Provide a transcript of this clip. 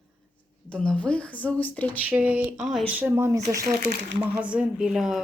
До нових зустрічей. А, і ще мамі зайшла тут в магазин біля.